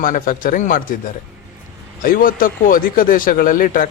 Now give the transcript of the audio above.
Manufacturing ಮಾಡ್ತಿದ್ದಾರೆ. 50ಕ್ಕೂ ಅಧಿಕ ದೇಶಗಳಲ್ಲಿ.